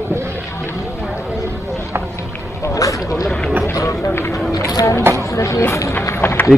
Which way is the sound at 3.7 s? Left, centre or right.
Left.